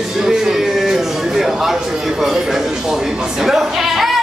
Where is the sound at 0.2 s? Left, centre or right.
Centre.